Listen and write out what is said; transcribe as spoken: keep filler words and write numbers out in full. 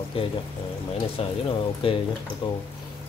Ok chưa? Đấy, máy này xài rất là ok nhé, ô tô.